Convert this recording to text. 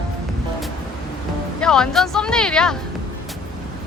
야, 완전 썸네일이야.